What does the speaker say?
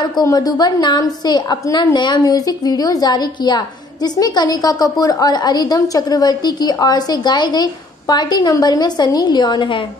को मधुबन नाम से अपना नया म्यूजिक वीडियो जारी किया, जिसमें कनिका कपूर और अरिंदम चक्रवर्ती की ओर से गाए गए पार्टी नंबर में सनी लियोन है।